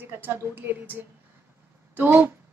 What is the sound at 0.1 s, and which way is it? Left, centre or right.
A woman's voice, right.